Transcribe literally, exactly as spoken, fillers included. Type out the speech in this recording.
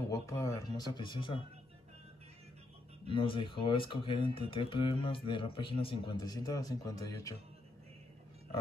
Guapa, hermosa, preciosa. Nos dejó escoger entre tres problemas de la página cincuenta y siete a cincuenta y ocho.